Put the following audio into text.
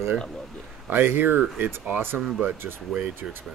I loved it. I hear it's awesome, but just way too expensive.